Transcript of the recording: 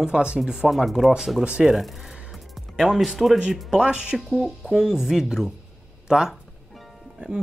Vamos falar assim de forma grossa, grosseira. É uma mistura de plástico com vidro, tá?